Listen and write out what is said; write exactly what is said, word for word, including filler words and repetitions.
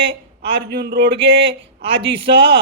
Arjun Rodge आदीसह.